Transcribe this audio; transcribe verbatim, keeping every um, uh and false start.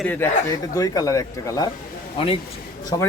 এটা একটা, এটা দুই কালার, একটা কালার অনেক সবাই।